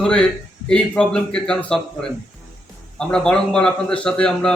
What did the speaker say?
ধরে এই প্রবলেমকে কেন সলভ করেন? আমরা বারংবার আপনাদের সাথে আমরা।